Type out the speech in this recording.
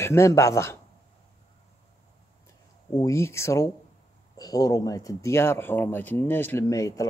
حمام بعضها ويكسروا حرمات الديار، حرمات الناس لما يطلعوا.